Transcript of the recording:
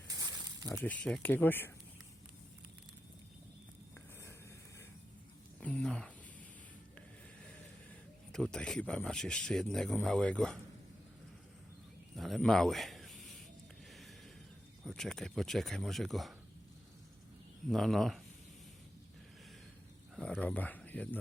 Masz jeszcze jakiegoś? No. Tutaj chyba masz jeszcze jednego małego. Ale mały. Poczekaj, poczekaj, może go. No, no. Choroba. Jedno.